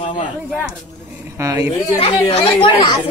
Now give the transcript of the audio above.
ஆ.